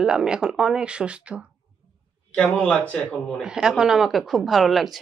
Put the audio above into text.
আমি এখন অনেক সুস্থ। কেমন লাগছে এখন মনে? এখন আমাকে খুব ভালো লাগছে।